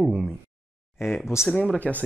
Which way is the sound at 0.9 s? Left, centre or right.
Left.